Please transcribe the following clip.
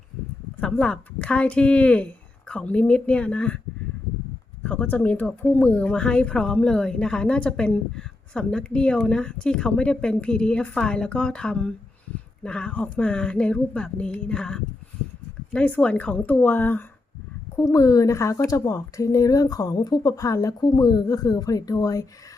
สำหรับค่ายที่ของนิมิตเนี่ยนะ เขาก็จะมีตัวคู่มือมาให้พร้อมเลยนะคะ น่าจะเป็นสำนักเดียวนะ ที่เขาไม่ได้เป็น PDF ไฟล์แล้วก็ทำ นะคะออกมาในรูปแบบนี้นะคะ ในส่วนของตัว คู่มือนะคะก็จะบอกถึงในเรื่องของผู้ประพันธ์และคู่มือก็คือผลิตโดย